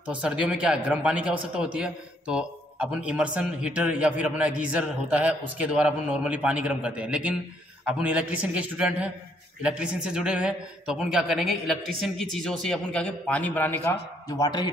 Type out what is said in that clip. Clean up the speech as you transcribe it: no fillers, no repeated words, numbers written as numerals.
तो सर्दियों में क्या है, गर्म पानी की आवश्यकता होती है, तो अपन इमर्सन हीटर या फिर अपना गीज़र होता है उसके द्वारा अपन नॉर्मली पानी गर्म करते हैं। लेकिन अपन इलेक्ट्रीशियन के स्टूडेंट हैं, इलेक्ट्रीशियन से जुड़े हुए हैं, तो अपन क्या करेंगे, इलेक्ट्रीशियन की चीज़ों से अपन क्या करेंगे, पानी बनाने का जो वाटर हीटर।